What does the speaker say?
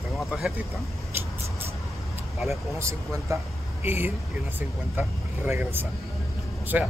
Tengo una tarjetita, vale 1.50 ir y 1.50 regresar. O sea,